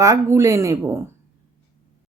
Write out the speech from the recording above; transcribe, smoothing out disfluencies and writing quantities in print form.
গুলে নেব।